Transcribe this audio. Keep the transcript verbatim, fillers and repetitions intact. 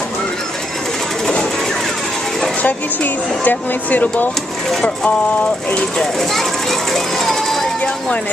Chuck E. Cheese is definitely suitable for all ages. My young one.